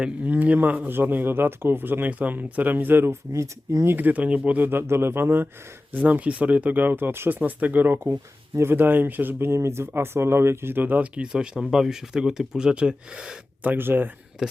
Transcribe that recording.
Nie ma żadnych dodatków, żadnych tam ceramizerów, nic i nigdy to nie było dolewane. Znam historię tego auta od 16 roku. Nie wydaje mi się, żeby Niemiec w ASO lał jakieś dodatki i coś tam bawił się w tego typu rzeczy. Także.